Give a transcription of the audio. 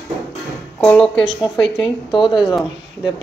Coloquei os confeitinhos em todas, ó. Deu.